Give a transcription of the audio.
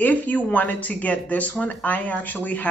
If you wanted to get this one, I actually have